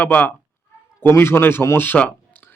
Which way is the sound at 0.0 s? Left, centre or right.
Left.